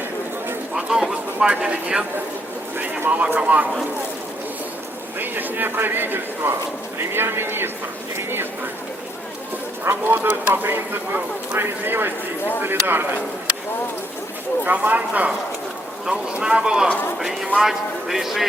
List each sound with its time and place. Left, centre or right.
0.8 s speech: centre
3.1 s speech: right
5.2 s speech: right
9.8 s speech: right
14.6 s speech: right
16.0 s a man's voice: centre